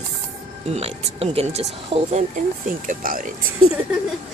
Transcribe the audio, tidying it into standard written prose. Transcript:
Might. I'm gonna just hold them and think about it.